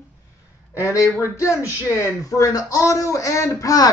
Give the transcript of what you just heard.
And a redemption for an auto and pack.